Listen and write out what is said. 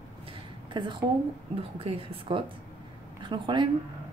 כזכור, בחוקי חזקות, אנחנו יכולים